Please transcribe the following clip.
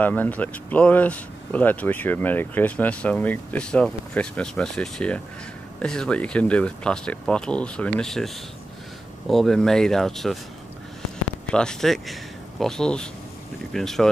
Environmental Explorers. We'd like to wish you a Merry Christmas, and this is our Christmas message here. This is what you can do with plastic bottles. I mean, this is all been made out of plastic bottles that you've been thrown.